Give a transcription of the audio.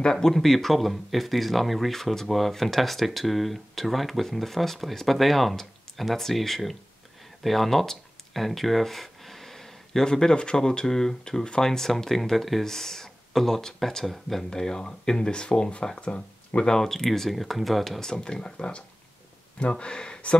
That wouldn't be a problem if these Lamy refills were fantastic to write with in the first place, but they aren't, and that's the issue. They are not, and you have a bit of trouble to find something that is a lot better than they are in this form factor without using a converter or something like that. Now, some